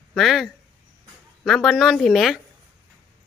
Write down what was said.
มา มาบ่อนนอนพี้แหม